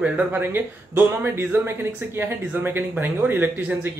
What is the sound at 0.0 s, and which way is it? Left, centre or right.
Speech, right.